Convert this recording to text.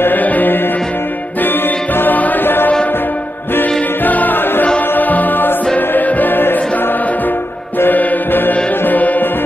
L'Italia, l'Italia.